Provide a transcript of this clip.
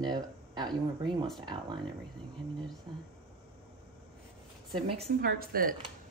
No, out your brain wants to outline everything. Have you noticed that? So make some parts that